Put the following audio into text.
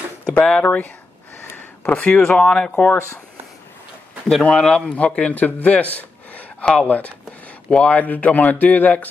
The battery, put a fuse on it, of course, then run it up and hook it into this outlet. Why I'm going to do that? Because